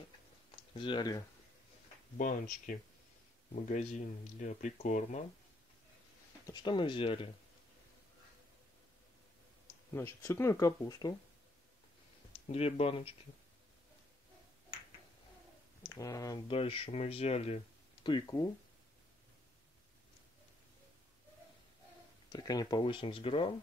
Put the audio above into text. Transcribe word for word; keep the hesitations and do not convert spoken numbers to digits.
Взяли баночки в магазине для прикорма. Что мы взяли? Значит, цветную капусту, две баночки. А дальше мы взяли тыкву, так они по восемьдесят грамм.